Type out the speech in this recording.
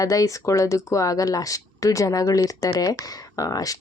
ಇಸ್ಕೊಳ್ಳೋದಕ್ಕೂ ಆಗಲ್ಲ, ಅಷ್ಟು ಜನಗಳಿರ್ತಾರೆ. ಅಷ್ಟು.